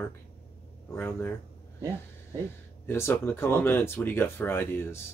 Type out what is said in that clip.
Mark, around there. Yeah. Hey. Hit us up in the comments. What do you got for ideas?